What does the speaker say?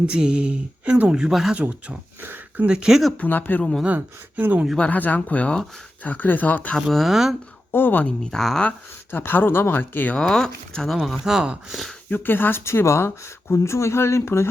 인지 행동을 유발하죠. 그쵸? 근데 계급 분화 페로몬은 행동을 유발하지 않고요. 자, 그래서 답은 5번입니다. 자, 바로 넘어갈게요. 자, 넘어가서 6회 47번. 곤충의 혈림프는